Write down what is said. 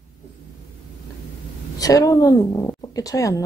세로는 뭐 그렇게 차이 안